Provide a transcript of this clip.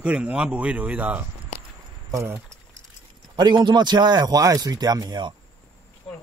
可能我无彼落彼搭。好啦。啊，你讲这马车爱花爱随点的哦。